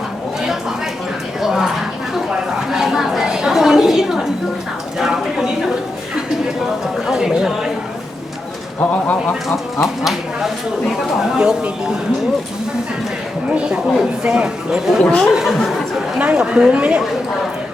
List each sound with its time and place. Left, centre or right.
1.4 s a sound: centre
7.1 s a woman's voice: centre
8.8 s speech: centre
9.8 s speech: centre
13.5 s speech: centre
15.0 s speech: centre
15.3 s speech: centre